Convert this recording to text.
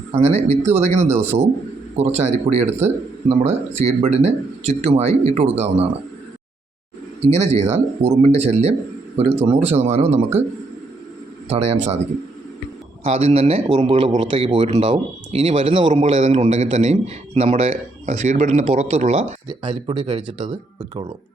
അങ്ങനെ വിത്ത് വിതയ്ക്കുന്ന ദിവസവും കുറച്ച് അരിപ്പൊടിയെടുത്ത് നമ്മുടെ സീഡ് ബെഡിന് ചുറ്റുമായി ഇട്ട് കൊടുക്കാവുന്നതാണ്. ഇങ്ങനെ ചെയ്താൽ ഉറുമ്പിന്റെ ശല്യം ഒരു 90% നമുക്ക് തടയാൻ സാധിക്കും. ആദ്യം തന്നെ ഉറുമ്പുകൾ പുറത്തേക്ക് പോയിട്ടുണ്ടാവും. ഇനി വരുന്ന ഉറുമ്പുകൾ ഏതെങ്കിലും ഉണ്ടെങ്കിൽ തന്നെയും നമ്മുടെ സീഡ് ബെഡിന് പുറത്തുള്ള അരിപ്പൊടി കഴിച്ചിട്ടത് പൊയ്ക്കോളും.